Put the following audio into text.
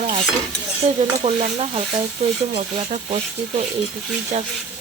আছে, তো এই জন্য করলাম না। হালকা একটু এই যে মশলাটা কষছি, তো এইটুকুই জাস্ট।